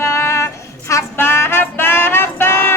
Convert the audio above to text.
ಹಬ್ಬ ಹಬ್ಬ ಹಬ್ಬ.